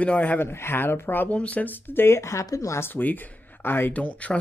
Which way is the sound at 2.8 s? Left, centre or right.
Left.